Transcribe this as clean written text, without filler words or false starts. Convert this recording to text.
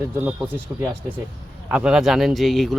জন্য 25 কোটি আসতেছে। আপনারা জানেন যে এইগুলো।